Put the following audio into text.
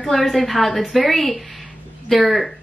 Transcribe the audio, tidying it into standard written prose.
They've had, it's very, they're